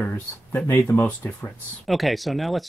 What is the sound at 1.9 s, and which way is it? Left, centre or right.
Speech, centre.